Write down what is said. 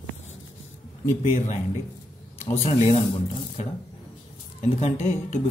మీ పేరు రాయండి, అవసరం లేదనుకుంటా ఇక్కడ, ఎందుకంటే టు బి.